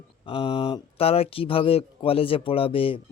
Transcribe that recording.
তারা কিভাবে কলেজে পড়াবে?